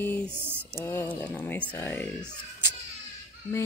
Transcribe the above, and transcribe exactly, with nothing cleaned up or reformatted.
Oh, they're not my size. Man.